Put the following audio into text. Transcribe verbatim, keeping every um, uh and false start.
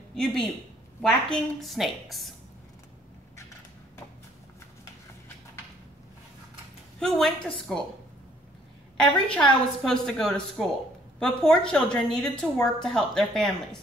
You'd be whacking snakes. Who went to school? Every child was supposed to go to school, but poor children needed to work to help their families.